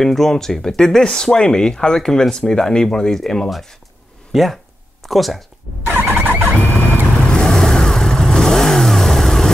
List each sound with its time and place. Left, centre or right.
0.0 s speech: centre
4.3 s speech: centre
5.9 s vehicle: right
7.2 s vehicle: centre